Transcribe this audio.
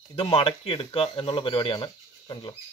ഇത് മടക്കിയെടുക്കുക എന്നുള്ള പരിപാടിയാണ്. കണ്ടല്ലോ.